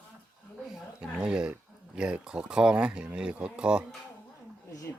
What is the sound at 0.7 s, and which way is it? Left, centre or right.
Speech, centre.